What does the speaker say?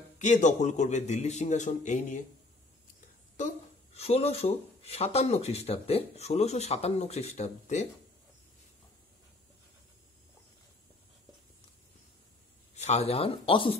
কে দখল করবে দিল্লির সিংহাসন, এই নিয়ে। তো 1657 খ্রিস্টাব্দে শাহজাহান অসুস্থ।